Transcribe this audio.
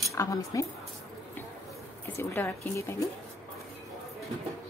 अब हम इसमें ऐसे उल्टा रखेंगे पहले।